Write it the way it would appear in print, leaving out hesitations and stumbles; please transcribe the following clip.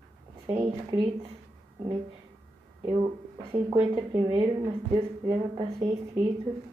100 inscritos. Eu 50 primeiro, mas se Deus quiser vai para 100 inscritos.